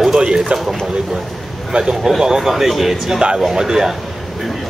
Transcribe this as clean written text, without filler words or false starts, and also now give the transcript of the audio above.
好多椰汁咁啊！呢碗唔係仲好過嗰個咩椰子大王嗰啲啊？